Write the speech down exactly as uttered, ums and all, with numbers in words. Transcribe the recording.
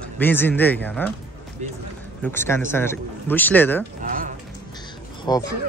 Benzinda ekan, ha? Lyuks konditsioner. Bu ishlaydi. Xo'p.